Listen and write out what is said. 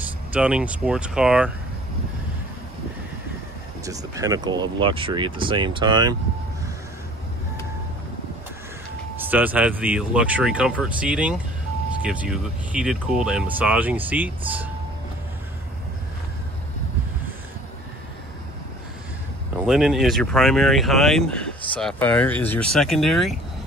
Stunning sports car. Just the pinnacle of luxury at the same time. This does have the luxury comfort seating. This gives you heated, cooled, and massaging seats. Now, linen is your primary hide. Sapphire is your secondary.